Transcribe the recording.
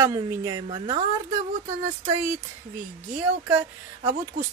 Там у меня и монарда, вот она стоит, вейгелка. А вот куст.